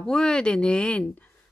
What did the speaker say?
보여야 되는.